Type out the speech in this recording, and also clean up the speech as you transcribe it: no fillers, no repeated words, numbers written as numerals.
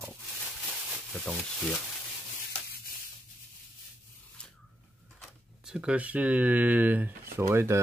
的东西哦。这个是所谓的。